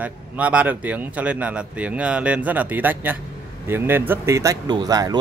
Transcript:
Loa ba đường tiếng cho nên là tiếng lên rất là tí tách nhá. Tiếng lên rất tí tách đủ giải luôn.